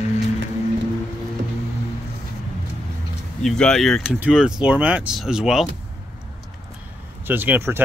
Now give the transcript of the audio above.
You've got your contoured floor mats as well. So it's going to protect.